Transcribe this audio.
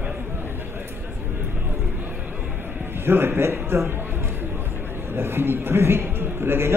Je répète, elle a fini plus vite que la gagnante.